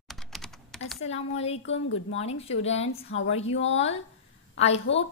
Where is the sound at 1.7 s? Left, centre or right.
Left.